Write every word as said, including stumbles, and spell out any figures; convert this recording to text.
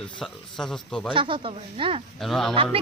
চাচাতো ভাই। চাচাতো ভাই না? এন আমার।